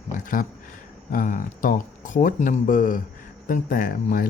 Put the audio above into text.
นะครับ ต่อ code number ตั้งแต่หมาย